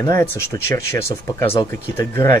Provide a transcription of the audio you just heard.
Упоминается, что Черчесов показал какие-то графики.